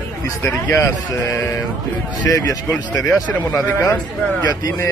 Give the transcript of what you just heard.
Της Στεριάς, της Εύβοιας και όλης της Στεριάς είναι μοναδικά, γιατί είναι